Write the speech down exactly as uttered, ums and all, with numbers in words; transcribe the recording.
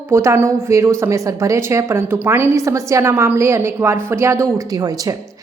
પોતાનો વેરો સમયસર ભરે છે, પરંતુ પાણીની સમસ્યાના મામલે અનેકવાર ફરિયાદો ઉઠતી હોય છે.